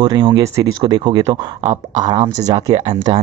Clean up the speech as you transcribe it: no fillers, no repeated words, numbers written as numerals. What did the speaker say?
नहीं होंगे इस सीरीज़ को देखोगे तो आप आराम से जाके इम्तिहान।